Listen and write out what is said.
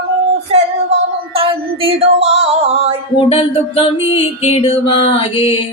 செல்வமும் தந்திடுவாய். உடல் துக்கம் நீக்கிடுவாயே.